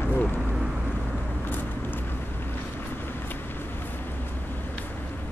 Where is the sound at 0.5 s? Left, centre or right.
Centre.